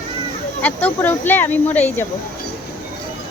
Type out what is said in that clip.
এত উপরে উঠলে আমি মরেই যাব।